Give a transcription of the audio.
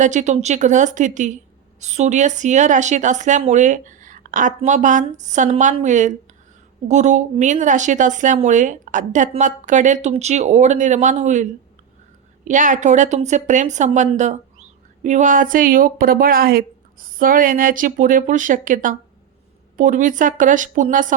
तुमची ग्रहस्थिती. सूर्य सिंह राशीत असल्यामुळे आत्मभान, सन्मान मिळेल. गुरु मीन राशीत असल्यामुळे अध्यात्माकडे तुमची ओढ निर्माण होईल. या आठवड्यात तुमचे प्रेमसंबंध, विवाहाचे योग प्रबळ आहेत. स्थळ येण्याची पुरेपूर शक्यता. पूर्वीचा क्रश पुन्हा.